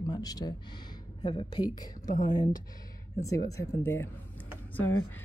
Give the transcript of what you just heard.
Much to have a peek behind and see what's happened there. So.